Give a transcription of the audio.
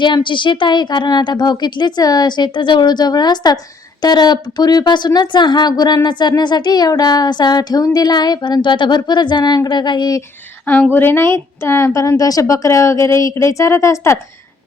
जे आमचे शेत आहे, कारण आता भावकीतलेच शेत जवळजवळ असतात, तर पूर्वीपासूनच हा गुरांना चरण्यासाठी एवढा असा ठेवून दिला आहे. परंतु आता भरपूरच जणांकडे काही गुरे नाहीत, परंतु अशा बकऱ्या वगैरे इकडे चरत असतात.